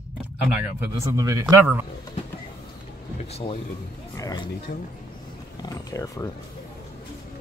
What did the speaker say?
I'm not gonna put this in the video. Never mind. Pixelated Magneto? I don't care for it.